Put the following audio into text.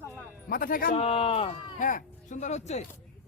মাথা ঠেকান। হ্যাঁ, সুন্দর হচ্ছে।